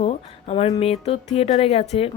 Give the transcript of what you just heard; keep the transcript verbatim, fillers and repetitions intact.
আমার মেয়ে তো থিয়েটারে গেছে।